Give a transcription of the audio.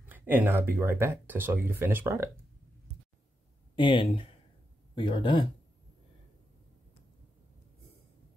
And I'll be right back to show you the finished product. And we are done.